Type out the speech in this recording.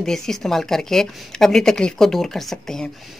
देसी इस्तेमाल करके अपनी तकलीफ़ को दूर कर सकते हैं।